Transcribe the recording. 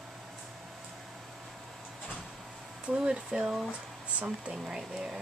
Fluid-filled something right there.